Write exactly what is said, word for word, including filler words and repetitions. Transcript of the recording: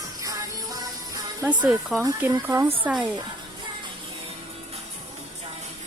มาซื้อของกินของใส่